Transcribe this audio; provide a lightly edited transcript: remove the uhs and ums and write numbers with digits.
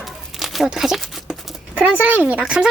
이거 어떡하지? 그런 슬라임입니다. 감성.